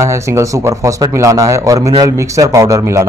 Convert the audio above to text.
है, single super phosphate मिलाना है और mineral mixture powder मिलाना।